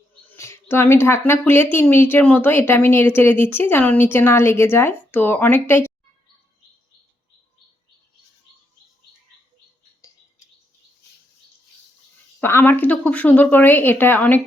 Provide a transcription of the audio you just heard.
তো আমি ঢাকনা খুলে 3 মিনিটের মতো এটা আমি নেড়ে চেড়ে দিচ্ছি যেন নিচে না লেগে যায়। তো অনেকটাই তো আমার কিন্তু খুব সুন্দর করে এটা অনেক।